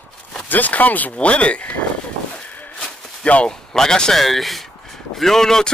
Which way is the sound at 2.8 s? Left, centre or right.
Centre.